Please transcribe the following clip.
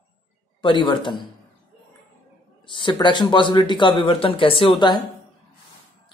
परिवर्तन से production possibility का विवर्तन कैसे होता है?